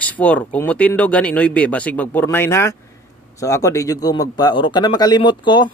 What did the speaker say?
4. Kung mutindog gani 9, basig mag 49 ha. So ako di jud ko magpa oro kana makalimot ko.